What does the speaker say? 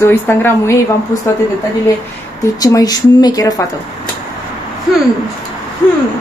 Instagramul ei, v-am pus toate detaliile de ce mai șmecheră fată.